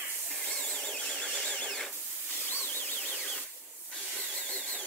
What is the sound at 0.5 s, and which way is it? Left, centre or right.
Tools, centre.